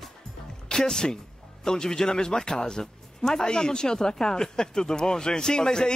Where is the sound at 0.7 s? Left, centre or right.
Centre.